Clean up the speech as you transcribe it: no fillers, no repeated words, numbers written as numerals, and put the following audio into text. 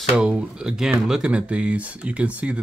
So again, looking at these, you can see that